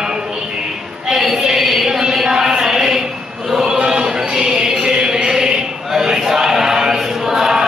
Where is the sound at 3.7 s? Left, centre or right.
Centre.